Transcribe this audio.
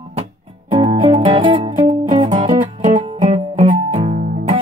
(no speech)